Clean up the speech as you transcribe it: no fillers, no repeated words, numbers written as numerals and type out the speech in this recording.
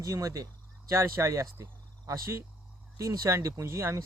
पुंजीमध्ये 400 अळी असते. अशी 300 अंडी पुंजी आम्ही.